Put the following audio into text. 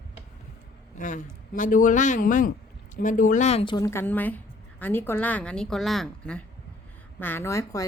มาดูล่างมั่ง มาดูล่างชนกันไหม อันนี้ก็ล่าง อันนี้ก็ล่างนะ หมาน้อยคอย